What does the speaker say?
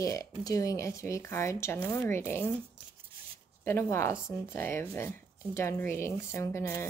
Doing a 3-card general reading. It's been a while since I've done reading, so I'm gonna